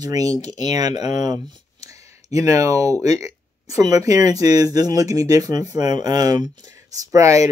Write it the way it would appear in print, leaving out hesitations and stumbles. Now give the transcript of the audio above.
Drink, and you know, it, from appearances, doesn't look any different from Sprite.